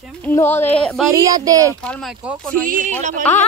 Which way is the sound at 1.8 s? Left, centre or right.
Centre.